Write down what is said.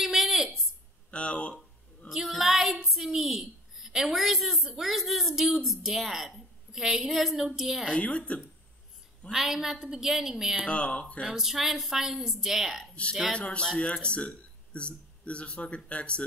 Minutes. Oh. Okay. You lied to me. And where is this dude's dad? Okay, he has no dad. Are you at the? What? I'm at the beginning, man. Oh, okay. I was trying to find his dad. His Just go dad towards the exit. There's a fucking exit.